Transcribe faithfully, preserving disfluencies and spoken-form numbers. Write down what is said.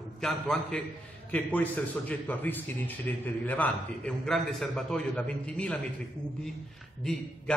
Impianto anche che può essere soggetto a rischi di incidenti rilevanti. È un grande serbatoio da ventimila metri cubi di gas.